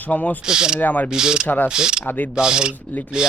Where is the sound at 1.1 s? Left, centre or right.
Centre.